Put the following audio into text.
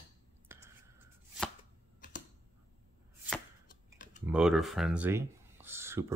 Motor Frenzy, Super